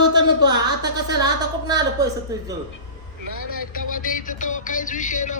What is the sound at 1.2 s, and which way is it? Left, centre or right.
A woman's voice, centre.